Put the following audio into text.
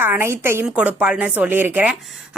அனைத்தையும் கொடுப்பாள்னு சொல்லியிருக்கிறேன்.